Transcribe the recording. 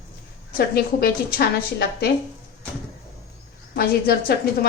चटणी खूप याची छान अशी लागते. माझी जर चटणी तुम्हाला.